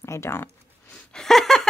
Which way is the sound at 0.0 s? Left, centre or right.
Left.